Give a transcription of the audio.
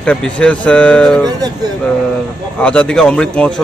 একটা বিশেষ আজাদি কা অমৃত মহোৎসব।